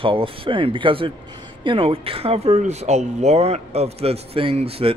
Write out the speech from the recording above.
Hall of Fame because it, you know, it covers a lot of the things that